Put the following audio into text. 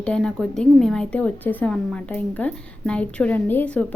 అయినా కొద్దీ మేమైతే వచ్చేసాం అనమాట. ఇంకా నైట్ చూడండి సూపర్.